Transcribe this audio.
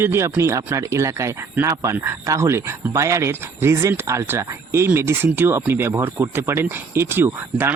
যদি আপনি আপনার এলাকায় না পান তাহলে বায়ারের রিজেন্ট আলট্রা এই মেডিসিনটিও আপনি ব্যবহার করতে পারেন। এটিও দানা।